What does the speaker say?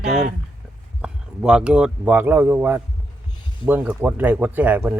บอกอยู่ บอกลาวอยู่ว่า เบิ่งก็กดไลค์กดแชร์ให้เพิ่น